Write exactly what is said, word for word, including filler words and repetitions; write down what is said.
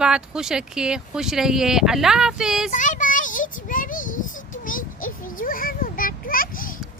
बाद खुश रखिए, खुश रहिए। अल्लाह हाफिज़। Bye bye. It's very easy to make. If you have a backpack.